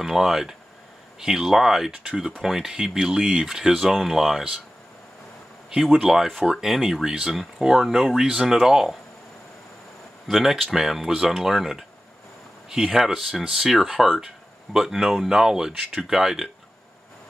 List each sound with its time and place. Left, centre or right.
0.0 s speech: centre
6.0 s speech: centre
10.2 s speech: centre
14.7 s speech: centre